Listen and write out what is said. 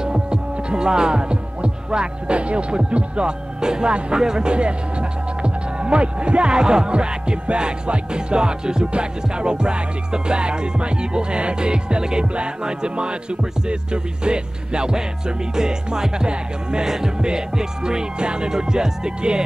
To collide on tracks with that ill producer slash lyricist, Mike Dagga. I'm cracking backs like these doctors who practice chiropractics. The fact is my evil antics delegate flatlines in minds who persist to resist. Now answer me this, Mike Dagga, man or myth, extreme talent or just a gift?